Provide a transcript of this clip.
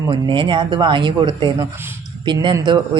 മുന്നേ ഞാൻ അത് വാങ്ങി കൊടുത്തേന്നു. പിന്നെ എന്തോ.